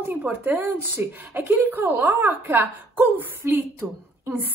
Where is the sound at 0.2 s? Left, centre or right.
Centre.